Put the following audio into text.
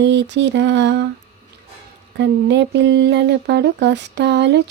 లేచిరా. కన్నె పిల్లలు పడు కష్టాలు.